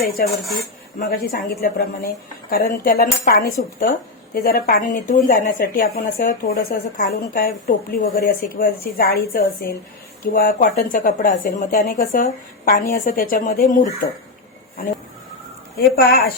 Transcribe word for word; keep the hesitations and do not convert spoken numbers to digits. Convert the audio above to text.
याच्यावरती मगाशी सांगितल्याप्रमाणे, कारण त्याला ना पाणी सुटतं, ते जरा पाणी नितळून जाण्यासाठी आपण असं थोडंसं असं खालून काय टोपली वगैरे असेल किंवा अशी जाळीचं असेल किंवा कॉटनचा कपडा असेल, मग त्याने कसं पाणी असं त्याच्यामध्ये मुरतं. आणि हे पहा.